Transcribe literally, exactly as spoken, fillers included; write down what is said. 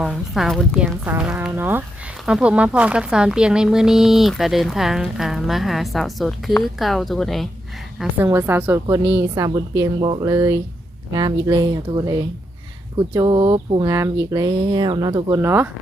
ของสาวบุญเปียงสาวลาวเนาะมาพบมาพอกับสาวบุญเปียงในมื้อนี้ก็เดินทางอ่ามาหาสาวโสดคือเก่าทุกคนเองอ่าซึ่งว่าสาวโสดคนนี้สาวบุญเปียงบอกเลย งามอีกแล้วทุกคนเอง ผู้โจผู้งามอีกแล้วเนาะทุกคนเนาะ